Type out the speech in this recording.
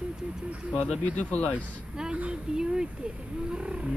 For the beautiful eyes. Beauty.